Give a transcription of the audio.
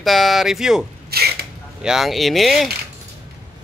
Kita review. Yang ini.